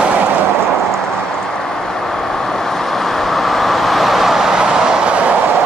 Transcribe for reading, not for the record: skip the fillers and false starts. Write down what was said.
(no speech)